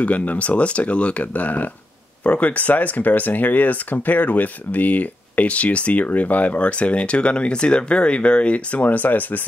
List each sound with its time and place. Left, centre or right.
0.0 s speech: left